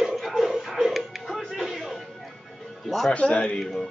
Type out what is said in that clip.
You crushed that eagle.